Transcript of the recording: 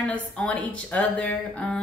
Us on each other.